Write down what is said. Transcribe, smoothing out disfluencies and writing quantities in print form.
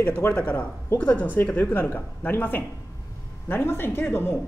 が解かれたから僕たちの生活が良くなるか、なりません。なりませんけれども、